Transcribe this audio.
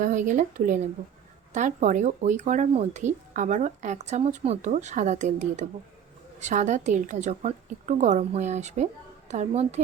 হয়ে গেলে তুলে নেব। তারপরেও ওই কড়ার মধ্যেই আবারও 1 চামচ মতো সাদা তেল দিয়ে দেবো। সাদা তেলটা যখন একটু গরম হয়ে আসবে, তার মধ্যে।